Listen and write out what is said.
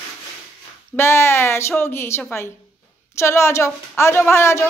बस होगी सफाई। चलो आ जाओ, आ जाओ बाहर आ जाओ।